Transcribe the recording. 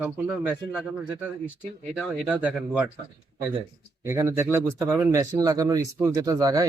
সম্পূর্ণ মেশিন লাগানোর যেটা স্টিল, এটাও দেখেন লোহারটা, এই যে এখানে দেখলে বুঝতে পারবেন মেশিন লাগানোর স্পুল যেটা জায়গা।